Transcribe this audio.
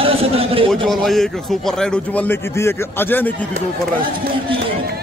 उज्जवल भाई एक super red उज्जवल ने की थी, एक अजय ने की थी सुपर रेड।